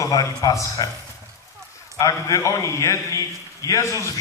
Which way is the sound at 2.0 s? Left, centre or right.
Left.